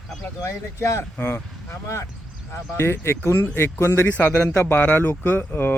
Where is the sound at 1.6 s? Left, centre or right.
Left.